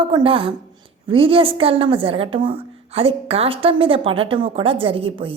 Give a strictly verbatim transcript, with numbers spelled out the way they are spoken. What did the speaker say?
కాకుండా వీర్యస్ఖలనము జరగటము, అది కాష్టం మీద పడటము కూడా జరిగిపోయింది.